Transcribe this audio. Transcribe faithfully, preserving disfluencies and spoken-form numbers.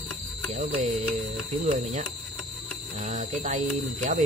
Kéo về phía người mình nhá. À, cái tay mình kéo về.